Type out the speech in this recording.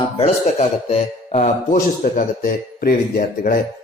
ಬೆಳೆಸ್ಬೇಕಾಗತ್ತೆ, ಪೋಷಿಸ್ಬೇಕಾಗತ್ತೆ ಪ್ರಿಯ ವಿದ್ಯಾರ್ಥಿಗಳೇ.